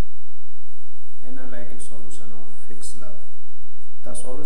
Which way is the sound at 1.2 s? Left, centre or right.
Centre.